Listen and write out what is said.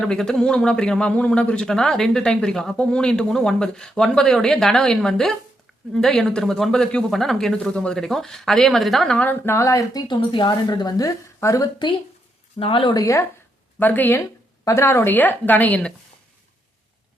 கண்டுபிடிக்கிறதுக்கு மூணு மூணா பிரிக்கணுமா? மூணு மூணா பிரிச்சுட்டோம்னா ரெண்டு டைம் பிரிக்கலாம். அப்போ 3 இன்ட்டு 3 9. ஒன்பதையுடைய கன எண் வந்து இந்த 860. 9 கியூப் பண்ணால் நமக்கு 829 கிடைக்கும். அதே மாதிரி தான் 4096ன்றது வந்து 64உடைய வர்க்க எண், 16உடைய கன எண்.